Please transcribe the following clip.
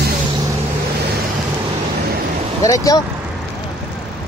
Diretso?